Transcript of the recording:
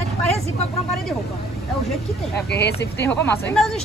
Pra Recife pra comprar uma parede de roupa. É o jeito que tem. É porque Recife tem roupa massa, hein? Meus